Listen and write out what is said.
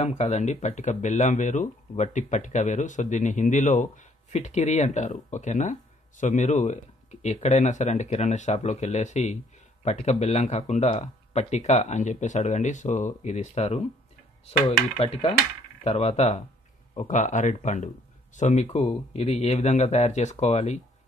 కాదండి, పట్టిక బెల్లం వేరు, వట్టి పట్టిక వేరు. సో దీన్ని హిందీలో ఫిట్కిరి అంటారు, ఓకేనా. సో మీరు ఎక్కడైనా సరే అంటే కిరాణా షాప్లోకి వెళ్ళేసి పట్టిక బెల్లం కాకుండా పట్టిక అని చెప్పేసి అడగండి. సో ఇది ఇస్తారు. సో ఈ పట్టిక తర్వాత ఒక అరటి పండు. సో మీకు ఇది ఏ విధంగా తయారు చేసుకోవాలి,